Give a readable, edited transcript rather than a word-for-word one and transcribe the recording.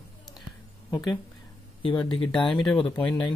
ওকে, এবার দেখি ডায়ামিটার কত, 0.9।